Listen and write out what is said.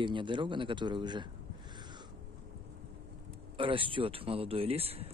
Деревня дорога, на которой уже растет молодой лис.